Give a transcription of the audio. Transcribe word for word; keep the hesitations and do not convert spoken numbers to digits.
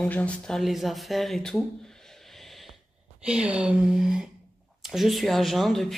Donc j'installe les affaires et tout. Et euh, je suis à jeun depuis.